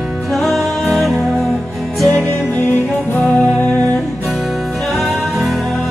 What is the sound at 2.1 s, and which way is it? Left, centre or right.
Music, left.